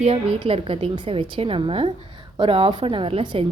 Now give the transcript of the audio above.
வீட்டில் இருக்க திங்ஸை வச்சு நம்ம ஒரு ஆஃப் அன் ஹவரில் செஞ்சு.